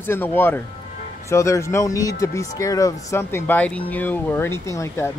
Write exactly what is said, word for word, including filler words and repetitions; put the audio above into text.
In the water. So there's no need to be scared of something biting you or anything like that.